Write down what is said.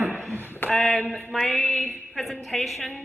My presentation